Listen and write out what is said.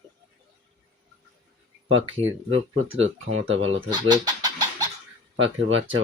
পাখির রোগ প্রতিরোধ ক্ষমতা ভালো থাকবে, পাখির বাচ্চা।